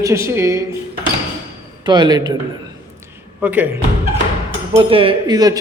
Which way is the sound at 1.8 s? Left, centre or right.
Centre.